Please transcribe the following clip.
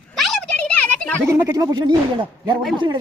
கையில பிடிச்சி அடிக்கிறே, வெட்டி. தைரியமா கெட்டிமா பிடிச்சா நீ முடியல, வேற ஒரு மனுஷன்.